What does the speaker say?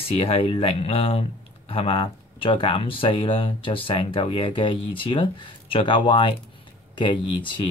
係0啦，係嘛？再減4啦，就成嚿嘢嘅二次啦，再加 y 嘅二次。